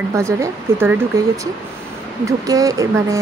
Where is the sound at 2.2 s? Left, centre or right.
Centre.